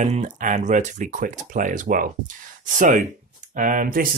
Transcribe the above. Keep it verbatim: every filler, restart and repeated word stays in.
And relatively quick to play as well. So um, this